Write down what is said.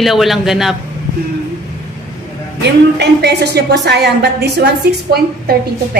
Walang ganap. Yung 10 pesos niya po sayang, but this one, 6.32.